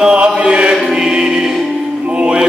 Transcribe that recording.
Na wieki mój.